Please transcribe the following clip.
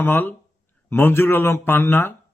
Kamal, Manjur Alam Panna,